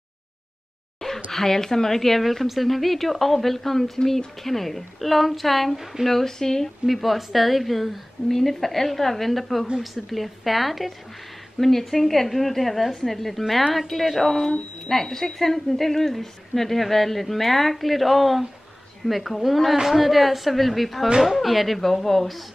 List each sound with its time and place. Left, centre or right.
1.3 s speech: centre
6.9 s speech: centre
9.7 s a woman's voice: centre
10.0 s speech: centre
11.6 s speech: centre